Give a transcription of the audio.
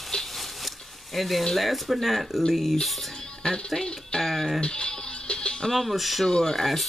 And then last but not least, I think I'm almost sure I